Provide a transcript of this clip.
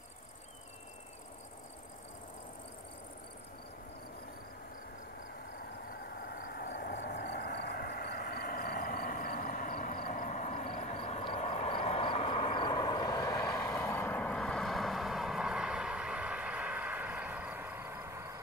(no speech)